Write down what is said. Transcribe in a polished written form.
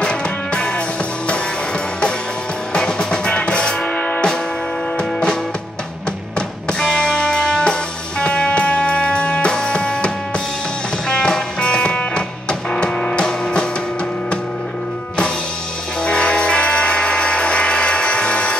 (no speech)